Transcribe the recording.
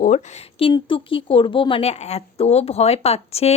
ওর, কিন্তু কি করব, মানে এত ভয় পাচ্ছে।